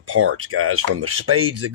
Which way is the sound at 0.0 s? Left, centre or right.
Right.